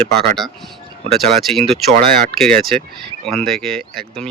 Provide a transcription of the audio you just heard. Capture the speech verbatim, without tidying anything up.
পাখাটা ওটা চালাচ্ছে, কিন্তু চড়ায় আটকে গেছে ওখান থেকে একদমই।